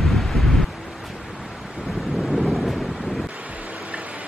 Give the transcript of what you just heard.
(no speech)